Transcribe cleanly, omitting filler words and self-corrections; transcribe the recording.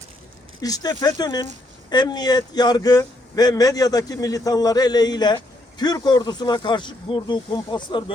İşte FETÖ'nün emniyet, yargı ve medyadaki militanları eliyle Türk ordusuna karşı kurduğu kumpaslar.